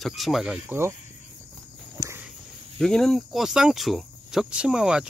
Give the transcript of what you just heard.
적치마가 있고요. 여기는 꽃상추, 적치마와